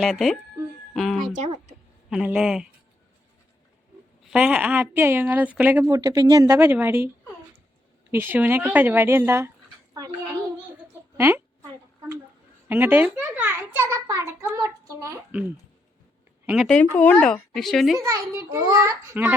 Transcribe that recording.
അത്? ആണല്ലേ? അപ്പൊ ഹാപ്പി ആയോ നിങ്ങൾ? സ്കൂളൊക്കെ പൂട്ടിയപ്പോ ഇനി എന്താ പരിപാടി? വിഷുവിനൊക്കെ പരിപാടി എന്താ? ഏ, എങ്ങട്ടേലും പടക്കം പൊട്ടിക്കണേ. എങ്ങട്ടേലും പോണ്ടോ വിഷുവിന്? എങ്ങട്ടാ?